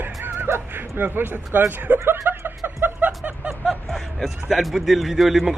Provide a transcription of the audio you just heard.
ما فهمتش تقاش. Est-ce que تاع البود ديال الفيديو اللي من.